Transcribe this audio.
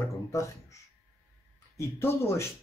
Contagios. Y todo esto.